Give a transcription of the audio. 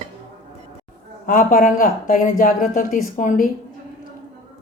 ఆ పరంగా తగిన జాగ్రత్తలు తీసుకోండి.